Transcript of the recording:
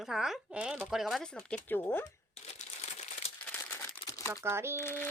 영상에 먹거리가 빠질 순 없겠죠. 먹거리.